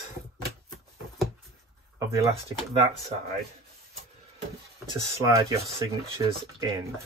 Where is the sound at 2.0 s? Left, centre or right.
Centre.